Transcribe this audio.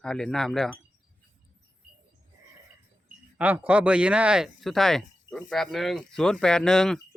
หาเล่นน้ำแล้ว เอาขอเบอร์อีกนะไอ้สุดท้าย 081 081